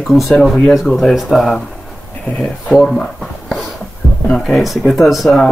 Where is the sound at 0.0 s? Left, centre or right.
Centre.